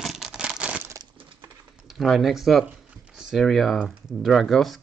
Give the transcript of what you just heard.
Alright, next up, Serie A,